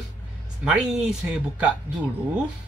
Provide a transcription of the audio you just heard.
Mari saya buka dulu.